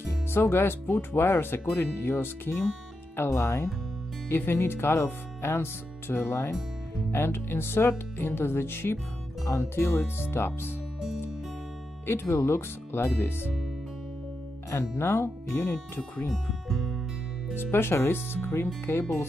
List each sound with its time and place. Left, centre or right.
0.3 s speech: left
4.3 s speech: left
9.5 s speech: left
12.1 s speech: left
14.7 s speech: left
16.3 s speech: centre
17.6 s speech: left